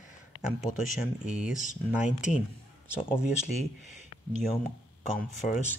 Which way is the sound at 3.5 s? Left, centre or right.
Centre.